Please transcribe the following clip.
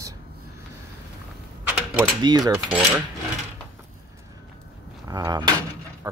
What these are for are